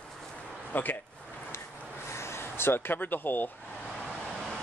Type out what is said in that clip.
Okay, so I've covered the hole.